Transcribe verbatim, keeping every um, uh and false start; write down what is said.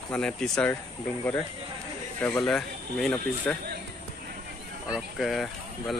Mane teacher dung kore bole main office de orok bole.